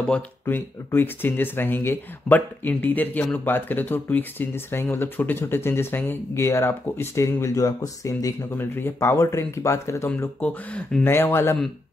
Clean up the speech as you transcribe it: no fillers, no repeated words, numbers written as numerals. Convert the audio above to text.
बहुत twigs changes रहेंगे, but interior की हम लोग बात करें तो ट्विक्स चेंजेस रहेंगे, मतलब छोटे छोटे चेंजेस रहेंगे। गियर आपको स्टीयरिंग व्हील जो है आपको सेम देखने को मिल रही है। पावर ट्रेन की बात करें तो हम लोग को नया वाला